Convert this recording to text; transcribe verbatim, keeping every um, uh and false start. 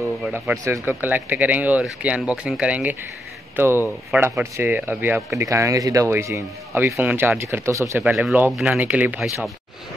तो फटाफट से इसको कलेक्ट करेंगे और इसकी अनबॉक्सिंग करेंगे। तो फटाफट से अभी आपको दिखाएंगे सीधा वही सीन। अभी फ़ोन चार्ज करता हूँ सबसे पहले व्लॉग बनाने के लिए भाई साहब।